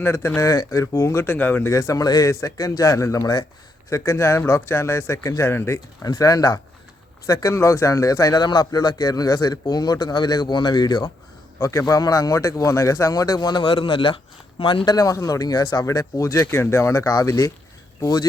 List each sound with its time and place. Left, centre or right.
0.0 s a man's voice: left
0.5 s a man's voice: left
1.3 s speech: left
1.6 s a man's voice: left
3.8 s a man's voice: left
6.0 s a man's voice: left
7.3 s a man's voice: left
8.4 s a man's voice: left
11.6 s a man's voice: left
11.9 s a man's voice: left
14.8 s a man's voice: left
16.5 s a man's voice: left
18.0 s a man's voice: left